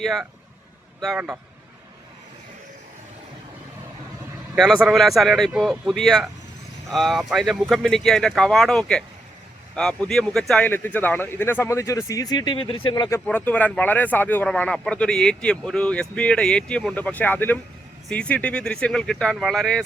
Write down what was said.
ഇതാ കണ്ടോ, കേരള സർവകലാശാലയുടെ ഇപ്പോൾ പുതിയ അതിന്റെ മുഖം മിനുക്കി അതിന്റെ കവാടമൊക്കെ പുതിയ മുഖച്ഛായയിൽ എത്തിച്ചതാണ്. ഇതിനെ സംബന്ധിച്ചൊരു CCTV ദൃശ്യങ്ങളൊക്കെ പുറത്തു വരാൻ വളരെ സാധ്യത കുറവാണ്. അപ്പുറത്തൊരു ATM, ഒരു SBIയുടെ ATM ഉണ്ട്. പക്ഷേ അതിലും CCTV ദൃശ്യങ്ങൾ കിട്ടാൻ വളരെ